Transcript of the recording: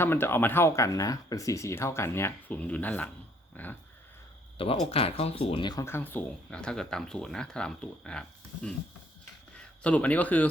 ถ้ามันจะเอามาเท่ากันนะ เป็นสี่สีเท่ากันเนี่ยศูนย์อยู่ด้านหลังนะ แต่ว่าโอกาสเข้าศูนย์เนี่ยค่อนข้างสูงนะถ้าเกิดตามสูตรนะถ้าตามสูตรนะครับ สรุปอันนี้ก็คือ